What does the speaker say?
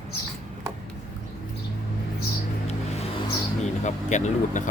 นี่นะครับแกนรูดนะครับ